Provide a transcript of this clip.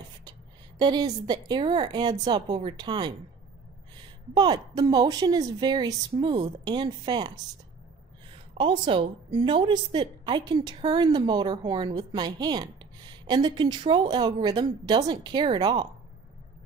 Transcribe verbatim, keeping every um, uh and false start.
That is, the error adds up over time. But the motion is very smooth and fast. Also, notice that I can turn the motor horn with my hand, and the control algorithm doesn't care at all.